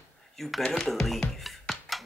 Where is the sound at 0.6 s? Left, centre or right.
Centre.